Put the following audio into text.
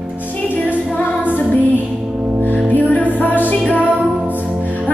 She just wants to be beautiful, she goes.